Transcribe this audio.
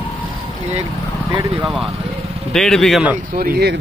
1.5 बीघा वाहन है। 1.5 बीघा में? सॉरी, 1।